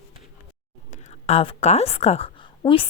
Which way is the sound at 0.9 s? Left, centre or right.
Left.